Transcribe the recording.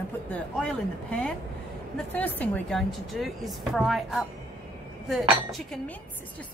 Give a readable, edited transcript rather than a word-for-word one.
Put the oil in the pan, and the first thing we're going to do is fry up the chicken mince. It's just